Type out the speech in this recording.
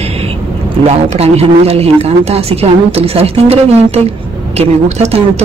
Lo hago para mis amigas, les encanta, así que vamos a utilizar este ingrediente que me gusta tanto.